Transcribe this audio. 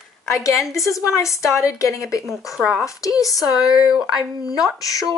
Again, this is when I started getting a bit more crafty, so I'm not sure